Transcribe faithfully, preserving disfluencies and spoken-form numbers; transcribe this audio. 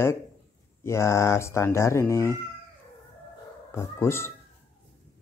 Ya standar ini bagus.